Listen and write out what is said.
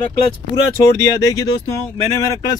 Clutch पूरा छोड़ दिया। देखिए दोस्तों, मैंने मेरा क्लच।